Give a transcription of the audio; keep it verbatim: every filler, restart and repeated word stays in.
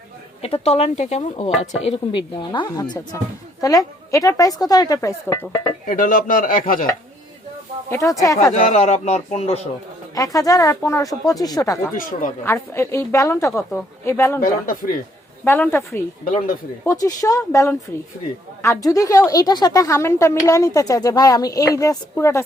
এটা তলানটা কেমন? ও আচ্ছা, এরকম বিট দেওয়া না? আচ্ছা আচ্ছা, তাহলে এটার প্রাইস কত আর এটার প্রাইস কত? এটা হলো আপনার এক হাজার। এটা হচ্ছে এক হাজার। হাজার আর আপনার পনেরোশো। এক হাজার আর পনেরোশো, পঁচিশশো টাকা। পঁচিশশো টাকা। আর এ- এই ব্যালনটা কত? এই ব্যালনটা? ব্যালনটা ফ্রি। ব্যালনটা ফ্রি। ব্যালনটা ফ্রি। পঁচিশশো, ব্যালন ফ্রি। ফ্রি। আর যদি কেউ এটার সাথে হামেনটা মিলিয়ে নিতে চায় যে ভাই আমি এই ড্রেস পুরোটা।